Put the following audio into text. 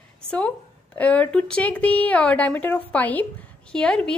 So to check the diameter of pipe, here we